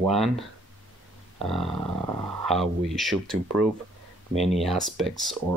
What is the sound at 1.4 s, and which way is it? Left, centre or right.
Speech, centre.